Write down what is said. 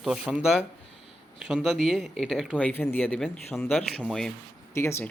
তো সন্ধ্যা, সন্ধ্যা দিয়ে এটা একটু হাইফেন দিয়ে দেবেন, সন্ধ্যার সময়ে, ঠিক আছে?